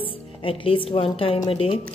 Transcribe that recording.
At least one time a day.